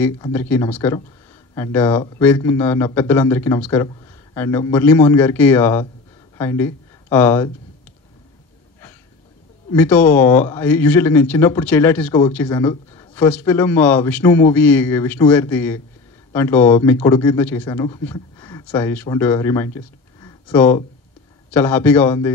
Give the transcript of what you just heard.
అందరికీ నమస్కారం. అండ్ వేదిక ముందు ఉన్న పెద్దలందరికీ నమస్కారం. అండ్ మురళీమోహన్ గారికి హాయ్ అండి. మీతో యూజువల్లీ నేను చిన్నప్పుడు చైల్డ్ ఆర్టిస్ట్గా వర్క్ చేశాను. First film Vishnu movie, Vishnu గారిది, దాంట్లో మీ కొడుకు కింద చేశాను. So I just want remind చేస్తాను. సో చాలా హ్యాపీగా ఉంది.